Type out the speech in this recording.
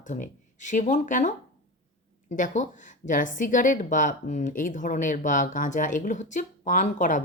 মাধ্যমে। সেবন কেন? দেখো, যারা সিগারেট বা এই ধরনের বা গাঁজা, এগুলো হচ্ছে পান করা।